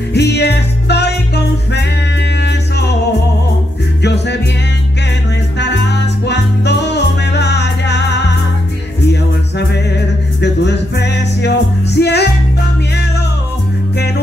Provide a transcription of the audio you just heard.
Y estoy confeso, yo sé bien que no estarás cuando me vaya. Y al saber de tu desprecio, siento miedo que no.